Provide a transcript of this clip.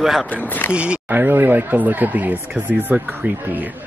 What happens. I really like the look of these because these look creepy.